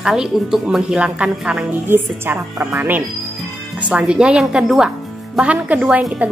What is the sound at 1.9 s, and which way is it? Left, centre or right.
A woman's voice, right.